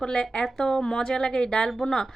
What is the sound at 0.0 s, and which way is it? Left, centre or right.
A woman's voice, centre.